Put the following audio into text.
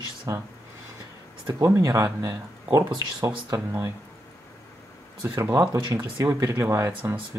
часа. Стекло минеральное, корпус часов стальной. Циферблат очень красиво переливается на свету.